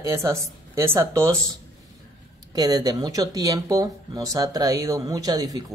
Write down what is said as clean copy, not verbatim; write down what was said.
Esa tos que desde mucho tiempo nos ha traído mucha dificultad.